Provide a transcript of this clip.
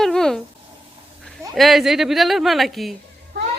করবো। এই যে এটা বিড়ালের মা নাকি?